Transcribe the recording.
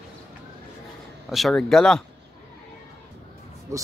عشان رجاله. بص.